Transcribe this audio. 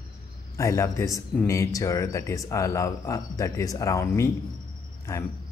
I love this nature that is around me. I'm